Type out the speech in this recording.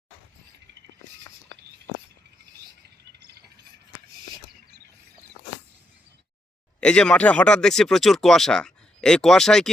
এই যে মাঠে হঠাৎ দেখছি প্রচুর কুয়াশা, এই কুয়াশায় কি